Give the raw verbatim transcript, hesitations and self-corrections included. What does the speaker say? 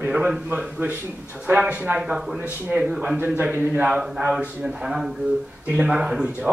여러분 뭐 그 서양 신학이 갖고 있는 신의 그 완전자 개념이 나, 나올 수 있는 다양한 그 딜레마를 알고 있죠.